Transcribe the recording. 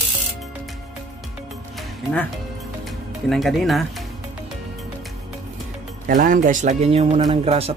Okay na. Okay na ang kadena. Kailangan guys, lagyan nyo muna ng grasa.